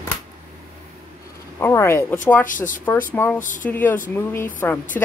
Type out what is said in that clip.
Alright, let's watch this first Marvel Studios movie from